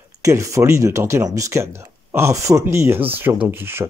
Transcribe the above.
Quelle folie de tenter l'embuscade! Ah, folie, assure Don Quichotte.